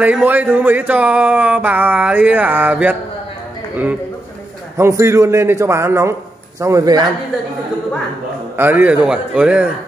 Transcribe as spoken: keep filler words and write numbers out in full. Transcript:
Lấy mỗi thứ một ít cho bà đi à Việt. Ừ. Không phi luôn lên đi cho bà ăn nóng, xong rồi về ăn. À đi để rồi à? Ở đây.